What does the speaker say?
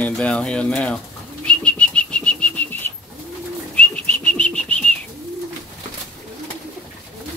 Down here now.